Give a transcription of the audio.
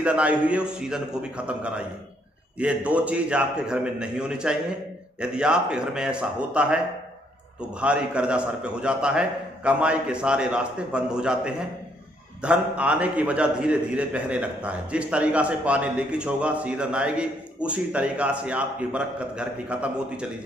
सीलन आई हुई है उस सीलन को भी खत्म कराइए। ये दो चीज आपके घर में नहीं होनी चाहिए। यदि आपके घर में ऐसा होता है तो भारी कर्जा सर पे हो जाता है, कमाई के सारे रास्ते बंद हो जाते हैं, धन आने की वजह धीरे धीरे बहने लगता है। जिस तरीका से पानी लीकेज होगा, सीलन आएगी, उसी तरीका से आपकी बरकत घर की खत्म होती चली जाएगी।